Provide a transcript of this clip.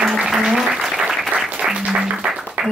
안녕하세요.